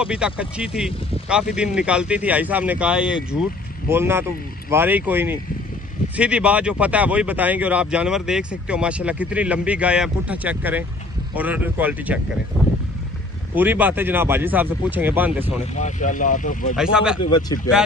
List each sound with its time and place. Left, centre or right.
0.0 s speech: centre
13.6 s speech: centre
15.7 s speech: left
16.7 s speech: centre
17.3 s speech: centre